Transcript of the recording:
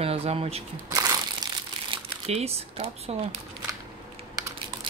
На замочке. Кейс, капсула.